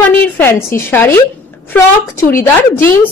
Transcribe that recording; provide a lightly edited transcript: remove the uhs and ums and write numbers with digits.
কোম্পানির fancy sari, frock, churidar, jeans.